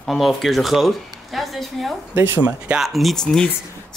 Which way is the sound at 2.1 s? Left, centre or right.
Right.